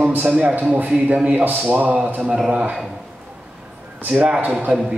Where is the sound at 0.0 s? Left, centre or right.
Right.